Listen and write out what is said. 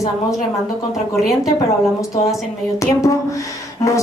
Empezamos remando contracorriente, pero hablamos todas en medio tiempo. Nos